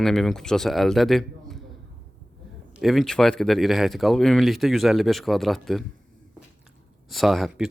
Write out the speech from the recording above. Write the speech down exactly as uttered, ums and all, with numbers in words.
Evin kupçası əldədir. Evin kifayət qədər iri həyəti qalıb. Ümumilikdə yüz əlli beş kvadratdır sahə. Bir.